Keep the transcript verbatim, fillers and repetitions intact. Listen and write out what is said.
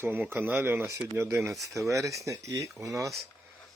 Своєму каналі. У нас сьогодні одинадцяте вересня, і у нас